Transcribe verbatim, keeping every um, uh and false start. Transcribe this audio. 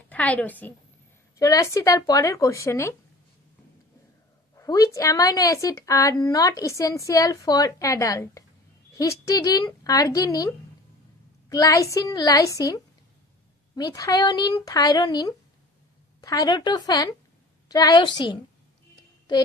Tyrosine. চলে আসছি তার পরের কোশ্চেনে। Which amino acid are not essential for adult? Histidine, arginine, glycine, lysine, methionine, threonine, tryptophan, tyrosine. তো।